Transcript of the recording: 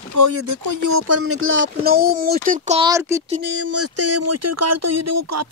और ये देखो ये ऊपर में निकला अपना वो मोस्टर कार, कितनी मस्त है ये मोस्टर कार। तो ये देखो काफी।